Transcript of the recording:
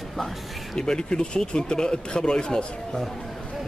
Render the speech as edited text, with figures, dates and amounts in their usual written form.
مصر. يبقى ليكي له صوت في انتخاب رئيس مصر. آه.